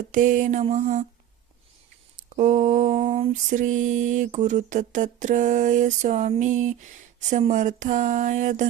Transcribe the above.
ते नमः. ओम श्री गुरु दत्तात्रय स्वामी समर्थाय.